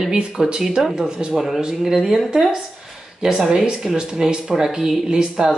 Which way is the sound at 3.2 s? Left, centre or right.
Right.